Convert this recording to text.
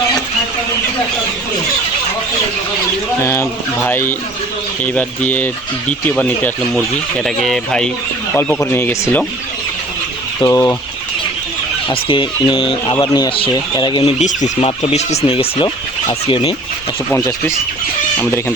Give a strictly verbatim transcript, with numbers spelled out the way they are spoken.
ভাই এইবার দিয়ে দ্বিতীয়বার নিতে আসলো মুরগি। এটাকে ভাই অল্প করে নিয়ে গেছিলো, তো আজকে ইনি আবার নিয়ে আসছে। এর আগে উনি বিশ পিস, মাত্র বিশ পিস নিয়ে গেছিলো, আজকে উনি একশো পঞ্চাশ পিস আমাদের এখান।